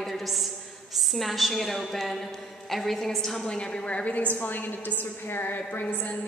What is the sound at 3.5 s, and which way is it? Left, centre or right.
Speech, centre.